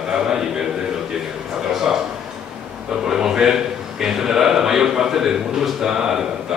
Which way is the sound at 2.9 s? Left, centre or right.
Centre.